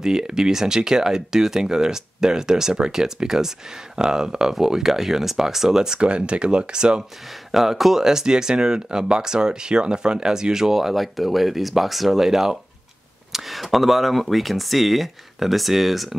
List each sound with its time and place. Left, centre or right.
0.0 s speech: centre
5.9 s speech: right
7.5 s speech: centre